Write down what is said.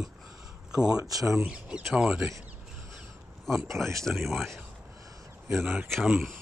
Quite tidy. I'm pleased anyway. You know, come